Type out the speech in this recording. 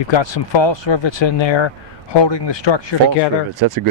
You've got some false rivets in there holding the structure together. Rivets, that's a good